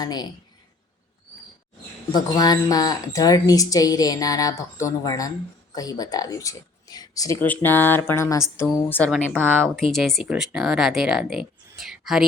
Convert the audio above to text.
અને ભગવાનમાં દ્રઢ નિશ્ચયી રહેનારા ભક્તોનું વર્ણન કહી બતાવ્યું છે. શ્રી કૃષ્ણાર્પણમસ્તુ. સર્વને ભાવથી જય શ્રી કૃષ્ણ. રાધે રાધે. હરિ.